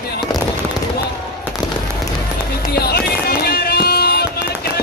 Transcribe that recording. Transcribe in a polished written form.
समिति।